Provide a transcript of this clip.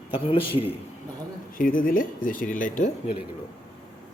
তারপর হলো সিঁড়ি, সিঁড়িতে দিলে এই যে সিঁড়ির লাইটটা জ্বলে গেল।